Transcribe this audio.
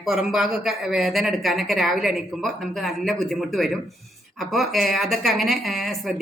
പുറം ഭാഗമൊക്കെ വേദന എടുക്കാനൊക്കെ രാവിലെ എണീക്കുമ്പോൾ നമുക്ക് നല്ല ബുദ്ധിമുട്ട് വരും. അപ്പോൾ അതൊക്കെ അങ്ങനെ ശ്രദ്ധിക്കുക.